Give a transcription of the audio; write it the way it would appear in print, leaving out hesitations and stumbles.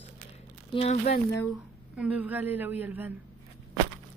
Il y a un van là-haut. On devrait aller là où il y a le van.